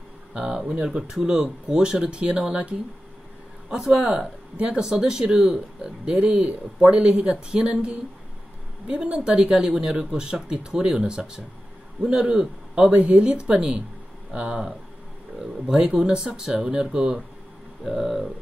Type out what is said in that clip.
उनीहरूको ठुलो कोषहरू थिएन होला कि, अथवा त्यहाँका सदस्यहरू धेरै पढे लेखेका थिएनन् कि। विभिन्न तरिकाले उनीहरूको शक्ति थोरै हुन सक्छ। उनीहरू अवहेलित पनि भएको हुन सक्छ। उनीहरूको।